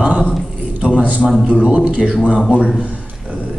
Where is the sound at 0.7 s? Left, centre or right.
Right.